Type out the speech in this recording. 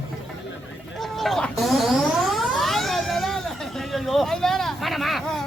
ஐயோ. அது வேற. வேணாமா?